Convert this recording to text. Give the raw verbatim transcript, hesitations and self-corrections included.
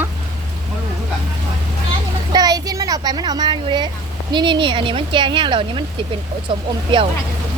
ไม่รู้คือกัน แต่ว่าไอ้สิ้นมันเอาไปมันเอามาอยู่เด้นี่นี่นี่อันนี้มันแก่แห้งแล้วนี่มันสิเป็นสมอมเปรี้ยว